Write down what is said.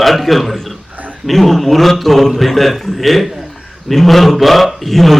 Article ಮಾಡಿದ್ರು, ನೀವು ಮೂರೊತ್ತು ಅವ್ರು ಬೈತಾ ಇರ್ತೀರಿ, ನಿಮ್ಮ ಒಬ್ಬ ಹೀರೋ.